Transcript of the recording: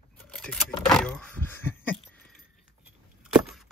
Take the key off.